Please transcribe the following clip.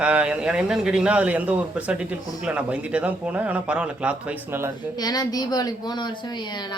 என்னென்னு கேட்டிங்கன்னா அதில் எந்த ஒரு பெருசாக டீட்டெயில் கொடுக்கல. நான் பயந்துட்டே தான் போனேன். ஆனால் பரவாயில்ல, கிளாத் வைஸ் நல்லா இருக்குது. ஏன்னா தீபாவளிக்கு போன வருஷம்.